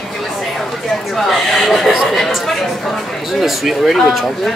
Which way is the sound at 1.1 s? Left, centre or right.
Centre.